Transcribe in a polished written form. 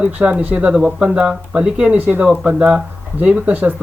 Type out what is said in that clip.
ಪರೀಕ್ಷಾ ನಿಷೇಧದ ಒಪ್ಪಂದ, ಪಲಿಕೆ ನಿಷೇಧ ಒಪ್ಪಂದ, ಜೈವಿಕ ಶಸ್ತ್ರ.